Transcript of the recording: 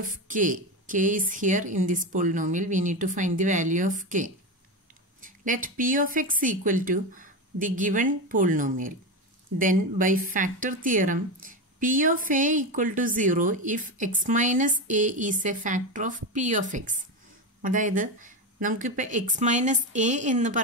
Of k. K is here in this polynomial. We need to find the value of k. Let p of x equal to the given polynomial. Then by factor theorem, p of a equal to 0 if x minus a is a factor of p of x. അതായത് നമുക്കിപ്പോൾ X minus A എന്ന്.